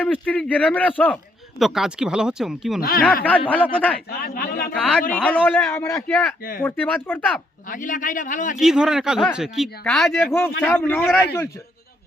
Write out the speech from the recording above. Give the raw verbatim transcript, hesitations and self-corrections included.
মিস্ত্রি গ্রামের সব। তো কাজ কি ভালো হচ্ছে কি মনে হচ্ছে? না, কাজ ভালো কোথায়? কাজ ভালো হলে আমরা কি প্রতিবাদ করতাম? কি ধরনের কাজ হচ্ছে কি? কাজ এখন সব নোংরাই চলছে।